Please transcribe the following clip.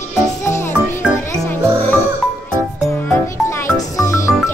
It is a herbivorous animal. Rabbit likes to eat.